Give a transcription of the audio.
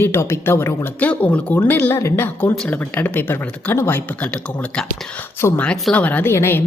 Topic தான் வரும் உங்களுக்கு. உங்களுக்கு ஒன்று இல்லை ரெண்டு அக்கௌண்ட்ஸ் ரெலவெண்ட்டான பேப்பர் வரதுக்கான வாய்ப்புகள் இருக்குது உங்களுக்கு. ஸோ மேக்ஸ்லாம் வராது. ஏன்னா